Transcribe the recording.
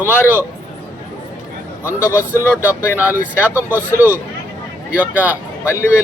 సుమారు 100 బస్సుల్లో 74% బస్సులు ఈ యొక్క పల్లె.